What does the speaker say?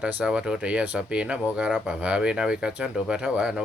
Tassa vatthuttayassapi. Namokārappabhāvena vigacchantu upaddavā.